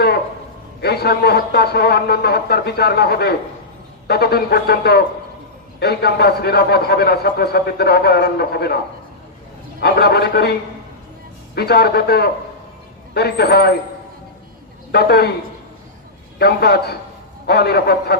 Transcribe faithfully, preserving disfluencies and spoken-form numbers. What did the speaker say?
এই সাম্য হত্যা সহ অন্যান্য হত্যার বিচার না হবে, ততদিন পর্যন্ত এই ক্যাম্পাস নিরাপদ হবে না, ছাত্রছাত্রীদের অভয়ারণ্য হবে না। আমরা মনে করি, বিচার যত দেরিতে হয় ততই ক্যাম্পাস অনিরাপদ থাকবে।